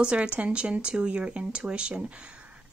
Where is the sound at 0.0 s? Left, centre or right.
Right.